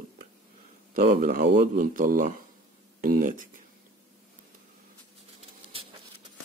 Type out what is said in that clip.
طبعا بنعوض ونطلع الناتج.